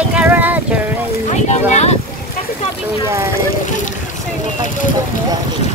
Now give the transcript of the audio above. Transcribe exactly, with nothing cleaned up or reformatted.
Roger. Ay, nga. Kasi sabi So, niya, yan. Look at that, guys.